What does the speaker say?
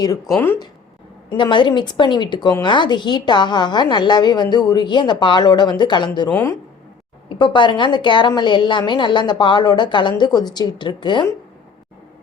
இருக்கும். இந்த மாதிரி மிக்ஸ் பண்ணி விட்டுக்கோங்க. அது ஹீட் ஆக ஆக நல்லாவே வந்து உருகி அந்த பாலோட வந்து கலந்துரும். இப்போ பாருங்கள், அந்த கேரமல் எல்லாமே நல்லா அந்த பாலோட கலந்து கொதிச்சுக்கிட்டு இருக்கு.